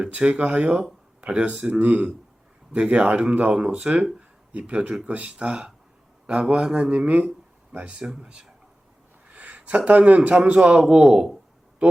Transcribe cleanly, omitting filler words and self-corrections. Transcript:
제거하여 버렸으니 내게 아름다운 옷을 입혀줄 것이다 라고 하나님이 말씀하셔요. 사탄은 참소하고 또